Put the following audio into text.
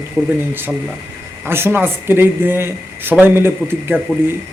করবেন ইনশাল্লাহ। আসুন আজকের এই দিনে সবাই মিলে প্রতিজ্ঞা করি।